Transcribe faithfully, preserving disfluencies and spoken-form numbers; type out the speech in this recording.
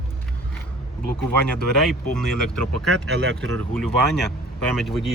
Блокування дверей, повний електропакет, електрорегулювання, пам'ять водій.